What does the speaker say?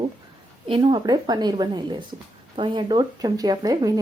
એનું આપણે પનીર બનાવી લેશું. તો અહીંયા 1.5 ચમચી આપણે.